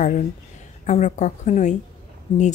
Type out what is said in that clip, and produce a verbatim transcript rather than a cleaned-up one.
কারণ আমরা কখনোই।